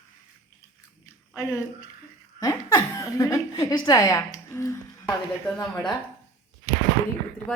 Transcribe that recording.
ഇഷ്ടമായ? രാവിലത്തെ നമ്മുടെ ഇത്തിരി ഇത്തിരി.